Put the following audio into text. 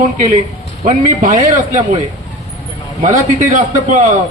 केले, पण मी बाहेर असल्यामुळे मला तिथे जास्त.